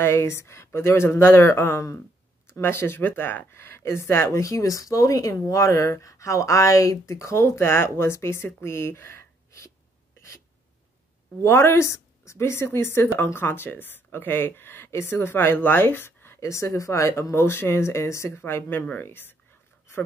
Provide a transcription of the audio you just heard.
But there was another message with that, is that when he was floating in water, how I decode that was basically water's basically signified unconscious, okay? It signified life, it signified emotions, and it signified memories. For